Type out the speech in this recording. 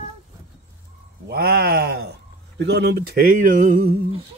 Wow. Look at all them potatoes.